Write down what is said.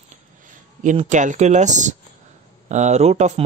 In calculus, root of